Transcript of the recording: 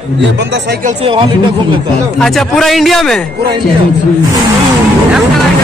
ये बंदा साइकिल से ऑल इंडिया घूम लेता है। अच्छा, पूरा इंडिया में? पूरा इंडिया।